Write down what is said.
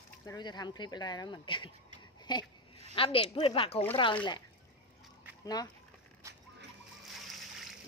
ไม่รู้จะทำคลิปอะไรแล้วเหมือนกัน อัปเดตพืชผักของเราแหละ เนาะ